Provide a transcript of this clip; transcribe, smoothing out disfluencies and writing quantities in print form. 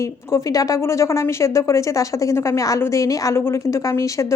Copy ডাঁটাগুলো যখন আমি সেদ্ধ করেছি তার সাথে কিন্তু আমি আলু দিইনি, আলুগুলো কিন্তু আমি সেদ্ধ।